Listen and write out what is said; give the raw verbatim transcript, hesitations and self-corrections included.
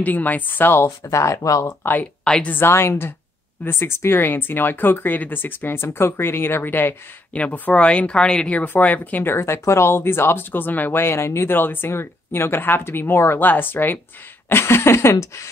Myself that, well, I, I designed this experience, you know, I co-created this experience. I'm co-creating it every day. You know, before I incarnated here, before I ever came to Earth, I put all of these obstacles in my way, and I knew that all these things were, you know, gonna happen to be more or less, right? And